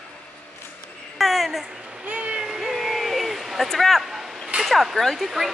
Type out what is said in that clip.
Yay! That's a wrap. Good job, girl. You did great.